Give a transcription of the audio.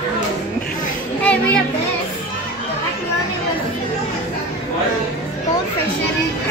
Hey, we have this. Macaroni with goldfish in it.